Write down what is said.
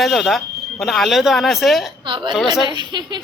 होता, पण आलोय तो अनासे थोडस.